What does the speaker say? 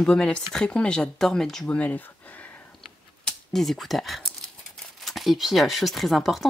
Baume à lèvres, c'est très con, mais j'adore mettre du baume à lèvres. Des écouteurs. Et puis, chose très importante,